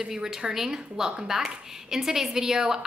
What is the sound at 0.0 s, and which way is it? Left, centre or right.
A woman's voice, centre.